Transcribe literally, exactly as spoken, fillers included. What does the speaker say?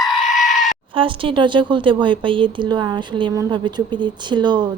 ফার্স্টে দরজা খুলতে ভয় পাইয়ে দিল, আসলে এমনভাবে চুপি দিচ্ছিল।